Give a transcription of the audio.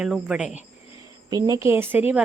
ഇവിടെ. പിന്നെ കേസരി.